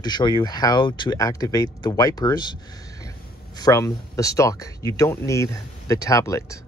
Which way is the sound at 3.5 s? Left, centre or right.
Centre.